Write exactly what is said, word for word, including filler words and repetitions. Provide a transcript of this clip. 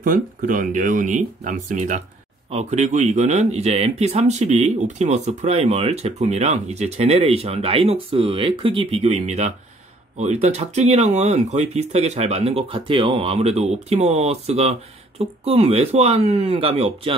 싶은 그런 여운이 남습니다. 어, 그리고 이거는 이제 엠피 삼십이 옵티머스 프라이멀 제품이랑 이제 제네레이션 라이녹스의 크기 비교입니다. 어, 일단 작중이랑은 거의 비슷하게 잘 맞는 것 같아요. 아무래도 옵티머스가 조금 왜소한 감이 없지